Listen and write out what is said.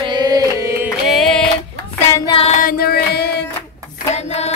Rain, Santa on the rain, Santa.